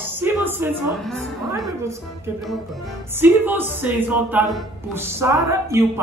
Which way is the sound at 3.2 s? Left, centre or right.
Centre.